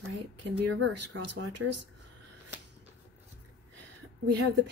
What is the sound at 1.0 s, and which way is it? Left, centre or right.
Speech, right.